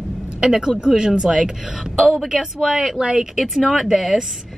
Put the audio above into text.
And the conclusion's like, oh, but guess what? Like, it's not this.